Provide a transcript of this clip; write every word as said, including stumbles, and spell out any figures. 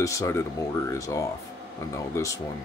This side of the motor is off, and now this one.